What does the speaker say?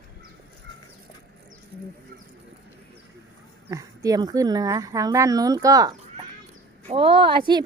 เตรียมขึ้นนะคะ ทางด้านนู้นก็ โอ้อาชีพ